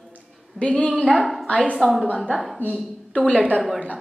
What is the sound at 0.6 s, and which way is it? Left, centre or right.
Speech, left.